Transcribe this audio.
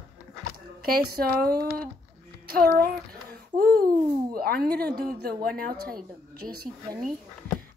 Okay, so, woo! I'm gonna do the one outside of JCPenney.